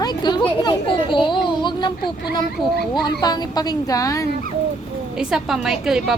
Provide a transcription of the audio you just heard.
Michael, wag nang pupo. Wag nang pupo ng pupo. Ang pangit pakinggan. Isa pa, Michael, iba.